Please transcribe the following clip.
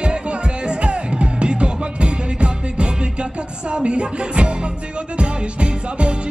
Jego kres, ej! I kocham twój delikatny dotyk jak aksami. Kocham, gdy oddajesz mi całości.